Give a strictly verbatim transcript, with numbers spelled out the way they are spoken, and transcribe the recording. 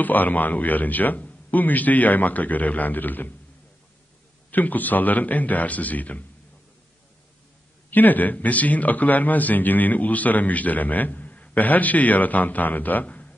Armağanı uyarınca bu müjdeyi yaymakla görevlendirildim. Tüm kutsalların en değersiziydim. Yine de Mesih'in akıl ermez zenginliğini uluslara müjdeleme ve her şeyi yaratan Tanrı'da